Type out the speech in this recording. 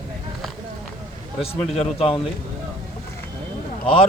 Press meet జరుగుతూ ఉంది. 6.